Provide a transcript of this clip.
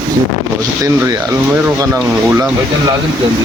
Isipin mo, sa 10 riyal, mayroon ka ng ulam.